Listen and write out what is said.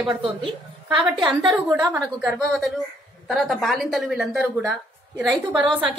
చేయబడుతోంది. కాబట్టి అందరూ కూడా మనకు గర్భవతులు, తర్వాత బాలింతలు వీళ్ళందరూ కూడా ఈ రైతు భరోసా.